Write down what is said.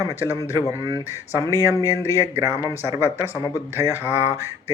ధ్రువం సంనియమ్యేంద్రియగ్రామం సర్వత్ర సమబుద్ధయః.